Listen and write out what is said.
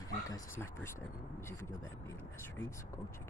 Guys, this is my first ever music video that I made yesterday, so go check.